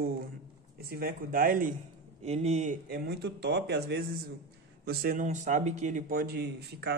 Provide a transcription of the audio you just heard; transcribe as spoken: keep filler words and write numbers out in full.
Esse Veco Daily, ele é muito top, às vezes você não sabe que ele pode ficar.